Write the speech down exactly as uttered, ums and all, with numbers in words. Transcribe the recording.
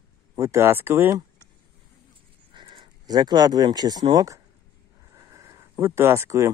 Вытаскиваем. Закладываем чеснок. Вытаскиваем.